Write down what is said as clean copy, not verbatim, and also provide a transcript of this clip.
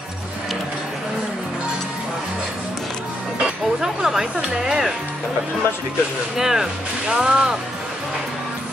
생각보다 많이 탔네. 약간 탄맛이 느껴지는. 네. 야.